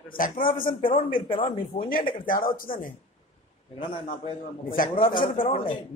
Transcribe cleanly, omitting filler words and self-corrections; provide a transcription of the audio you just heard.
Sector ఆఫీసర్ని పిలవండి, మీరు పిలవండి, మీరు ఫోన్ చేయండి, ఇక్కడ తేడా వచ్చిందని. ఇక్కడ 45 మీ సెక్టర్ ఆఫీసర్ని పిలవండి.